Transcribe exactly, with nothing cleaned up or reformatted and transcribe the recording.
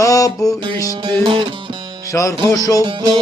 Şarabı içti, şarhoş oldu.